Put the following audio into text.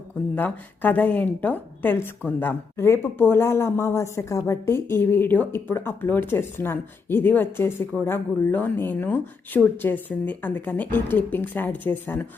కుందాం, కథ ఏంటో తెలుసుకుందాం. రేపు పోలాల అమావాస్య కాబట్టి ఈ వీడియో ఇప్పుడు అప్లోడ్ చేస్తున్నాను. ఇది వచ్చేసి కూడా గుళ్ళో నేను షూట్ చేసింది, అందుకని ఈ క్లిప్పింగ్స్ యాడ్ చేశాను.